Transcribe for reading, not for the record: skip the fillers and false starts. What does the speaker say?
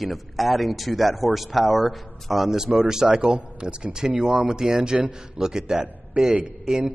Of adding to that horsepower on this motorcycle. Let's continue on with the engine. Look at that big